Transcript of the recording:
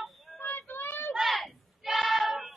Come on, Blue! Let's go!